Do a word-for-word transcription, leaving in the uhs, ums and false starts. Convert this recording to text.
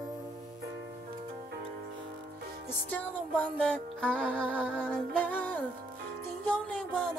You're still the one that I love, the only one.